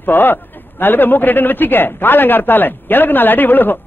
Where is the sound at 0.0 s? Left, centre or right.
Left.